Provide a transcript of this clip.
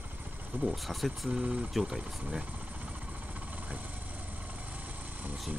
ほぼ左折状態ですね。はい。この信